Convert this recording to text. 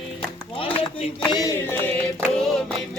வானத்தின் கீழே பூமி.